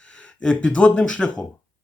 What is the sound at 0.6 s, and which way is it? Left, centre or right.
Speech, left.